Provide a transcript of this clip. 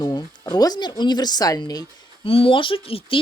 Розмір універсальний. Можуть йти.